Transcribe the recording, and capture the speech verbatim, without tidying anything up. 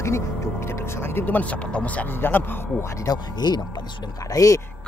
Ini coba kita periksa lagi teman-teman, siapa tahu masih ada di dalam. Wadidaw, eh nampaknya sudah nggak ada. Eh.